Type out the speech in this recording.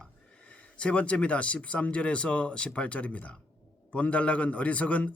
세 번째입니다. 13절에서 18절입니다. 본단락은 어리석은